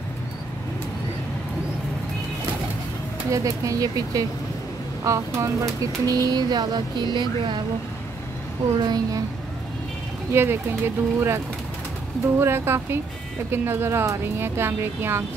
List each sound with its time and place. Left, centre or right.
3.3 s speech: right
8.7 s speech: right
10.3 s speech: right